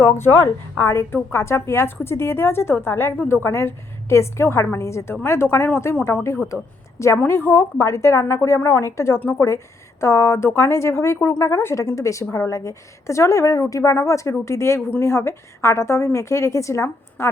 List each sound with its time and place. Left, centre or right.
0.0 s a woman's voice: left
7.3 s a woman's voice: left